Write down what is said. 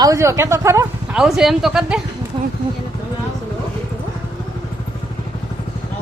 આવજો કે તો ખરો, આવજો એમ તો કરી દે.